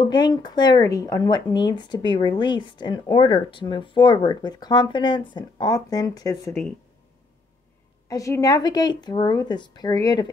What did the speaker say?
You'll gain clarity on what needs to be released in order to move forward with confidence and authenticity. As you navigate through this period of